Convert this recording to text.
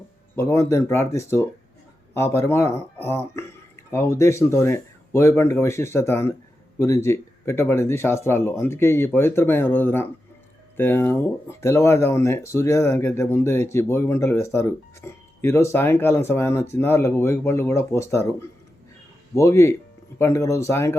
భగవంతుని ప్రార్థిస్తూ ఆ ఉద్దేశంతోనే భోగి పండుగ విశిష్టత గురించి పెట్టబడింది శాస్త్రాల్లో. అందుకే ఈ పవిత్రమైన రోజున తెల్లవారుజామునే సూర్యోదయానికంటే ముందే లేచి భోగి మంటలు వేస్తారు. ఈరోజు సాయంకాలం సమయాన చిన్నారులకు భోగి పళ్ళు కూడా పోస్తారు. భోగి పండుగ రోజు సాయంకాలం.